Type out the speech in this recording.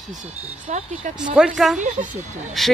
Сладкий, как Сколько?